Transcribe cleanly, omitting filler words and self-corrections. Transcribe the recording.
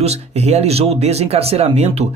Realizou o desencarceramento.